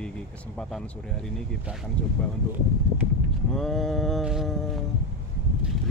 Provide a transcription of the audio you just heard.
Di kesempatan sore hari ini kita akan coba untuk.